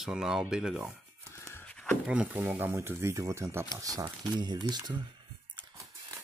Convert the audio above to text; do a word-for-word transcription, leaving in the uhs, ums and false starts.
Bem legal. Para não prolongar muito o vídeo, eu vou tentar passar aqui em revista.